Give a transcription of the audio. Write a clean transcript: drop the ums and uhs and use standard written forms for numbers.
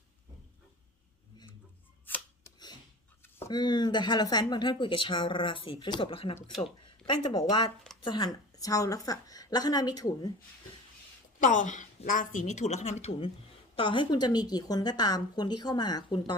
The Hierophant บางท่านคุยกับชาวราศีพฤษภลัคนาพฤษภแป้งจะบอกว่าสถานชาวลัคนามิถุน ต่อราศีมิถุนลัคนามิถุน ต่อให้คุณจะมีกี่คนก็ตามคนที่เข้ามาหาคุณตอน